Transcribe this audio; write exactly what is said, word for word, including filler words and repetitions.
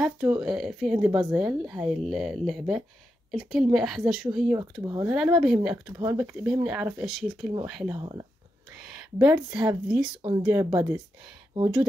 Have to، في عندي بازل، هاي اللعبة، الكلمة أحزر شو هي وأكتبها هون. هلا أنا ما بهمني أكتب هون، بهمني أعرف إيش هي الكلمة وأحلها هون. Birds have these on their bodies. موجودة.